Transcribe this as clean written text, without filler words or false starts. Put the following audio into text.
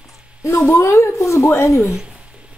No, but where are we supposed to go anyway?